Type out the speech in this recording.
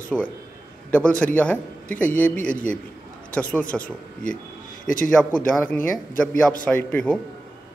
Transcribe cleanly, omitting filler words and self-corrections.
600 है, डबल सरिया है, ठीक है, ये भी और ये भी 600 600। ये चीज़ आपको ध्यान रखनी है जब भी आप साइट पे हो।